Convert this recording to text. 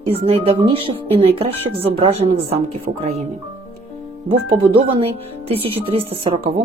Із найдавніших і найкращих зображених замків України. Був побудований в 1340.